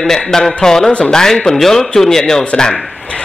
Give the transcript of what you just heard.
អ្នកដឹងធម៌ហ្នឹងសម្ដែងពន្យល់ជូនញាតិញោមស្ដាប់។